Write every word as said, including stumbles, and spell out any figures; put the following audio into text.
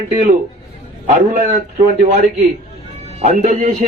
గ్యారంటీలు అర్హులైనటువంటి వారికి అందజేసే.